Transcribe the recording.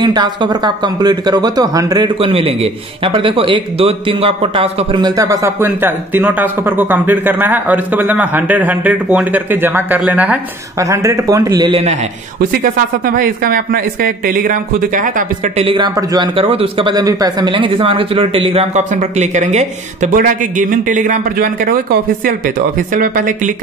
Task offer को आप complete करोगे तो 100 कॉइन मिलेंगे। यहाँ पर देखो 1 2 3 को आपको टास्क ऑफर मिलता है, बस आपको इन तीनों टास्क ऑफर को कंप्लीट करना है और इसके बदले में 100 100 पॉइंट करके जमा कर लेना है और 100 पॉइंट ले लेना है। उसी के साथ साथ में भाई इसका मैं अपना इसका एक टेलीग्राम खुद का है, तो आप इसका टेलीग्राम पर ज्वाइन करोगे तो उसके बदले में भी पैसा मिलेंगे। जैसे मान के चलो टेलीग्राम का ऑप्शन पर क्लिक करेंगे तो बोल रहा है कि गेमिंग टेलीग्राम पर ज्वाइन करोगे कि ऑफिशियल पे, तो ऑफिशियल पे पहले क्लिक।